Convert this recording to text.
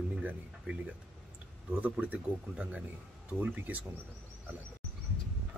కానీ పెళ్ళి కాదు. దురద పుడితే గోక్కుంటాం కానీ తోలు పీకేసుకోం కదా, అలాగే.